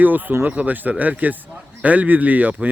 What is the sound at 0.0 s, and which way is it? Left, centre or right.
Speech, right.